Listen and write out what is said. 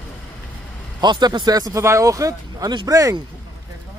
האסט עפעס צו עסן פאר זיי אויכעט? אז נישט ברענג.